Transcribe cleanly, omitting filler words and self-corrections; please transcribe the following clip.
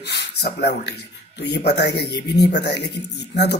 Supply voltage है। तो ये पता है क्या? ये भी नहीं पता है, लेकिन इतना तो।